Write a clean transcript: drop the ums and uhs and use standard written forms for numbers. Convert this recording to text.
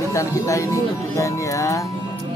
Kita ini ikut juga ini ya.